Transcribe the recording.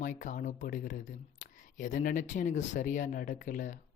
காணப்படுகிறது. எதை நினச்சி எனக்கு சரியாக நடக்கலை.